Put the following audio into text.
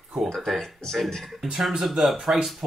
Cool. The same thing. In terms of the price